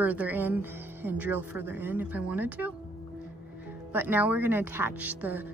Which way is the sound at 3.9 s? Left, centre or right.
Centre.